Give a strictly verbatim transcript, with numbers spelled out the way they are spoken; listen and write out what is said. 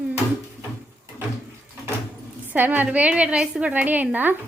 సరే మరి వేడి వేడి రైస్ కూడా రెడీ అయిందా?